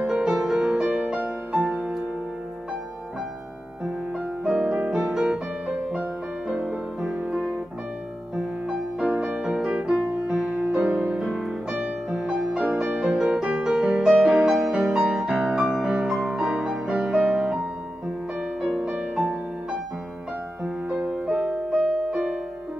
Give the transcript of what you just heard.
(no speech)